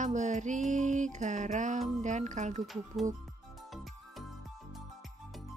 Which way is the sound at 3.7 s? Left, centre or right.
Centre.